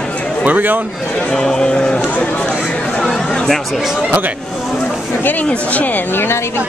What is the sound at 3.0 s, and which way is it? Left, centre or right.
Speech, centre.